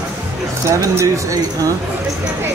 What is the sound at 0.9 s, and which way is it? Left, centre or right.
Speech, right.